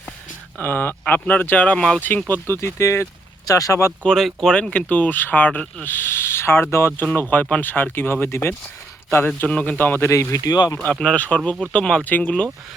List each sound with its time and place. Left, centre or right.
0.6 s speech: left; by 2.0 s centre
2.0 s speech: left
4.0 s speech: centre; by 10.8 s left
10.8 s speech: centre